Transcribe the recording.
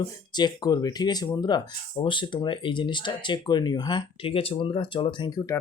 Check করবে, ঠিক আছে বন্ধুরা? অবশ্যই তোমরা এই জিনিসটা চেক করে নিও। হ্যাঁ, ঠিক আছে বন্ধুরা, চলো, thank you, tata.